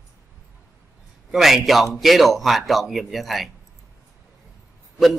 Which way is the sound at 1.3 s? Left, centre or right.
Centre.